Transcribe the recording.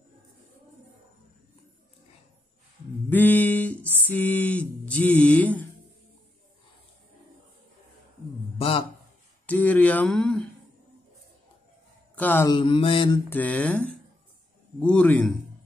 BCG Bacterium Calmette Guerin.